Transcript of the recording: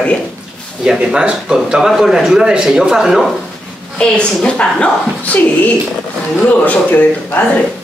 Bien. Y además contaba con la ayuda del señor Farnó. ¿El señor Farnó? Sí, el nuevo socio de tu padre.